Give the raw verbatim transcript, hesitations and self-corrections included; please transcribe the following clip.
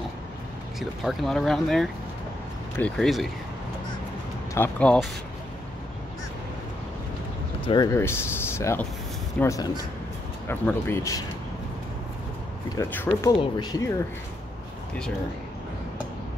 See the parking lot around there? Pretty crazy. Topgolf. It's very, very south, north end of Myrtle Beach. We got a triple over here. These are